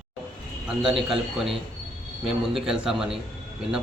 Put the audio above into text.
అందరినీ కలుపుకొని మేము ముందుకెళ్తామని.